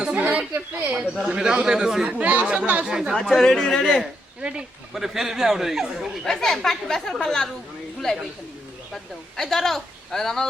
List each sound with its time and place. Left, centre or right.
0.0 s a sound: right
0.5 s speech: right
1.3 s a man's voice: centre
2.0 s a man's voice: right; by 3.2 s centre
3.2 s speech: centre
4.4 s speech: centre
4.9 s a man's voice: centre
6.2 s speech: centre
9.4 s speech: centre